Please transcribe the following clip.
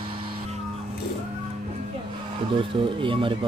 तो दोस्तों ये हमारे पास।